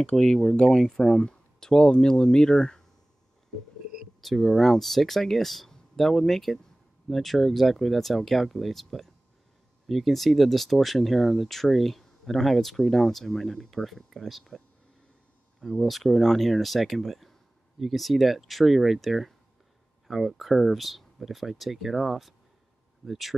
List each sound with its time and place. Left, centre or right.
0.1 s speech: centre
0.5 s speech: centre
4.2 s speech: centre
15.6 s speech: centre